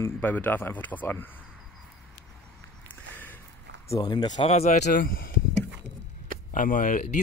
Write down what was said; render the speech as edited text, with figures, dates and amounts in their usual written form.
Bei Bedarf einfach drauf an. So, neben der Fahrerseite einmal die.